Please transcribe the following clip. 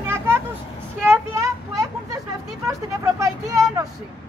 Τους σχέδια που έχουν δεσμευτεί προς την Ευρωπαϊκή Ένωση.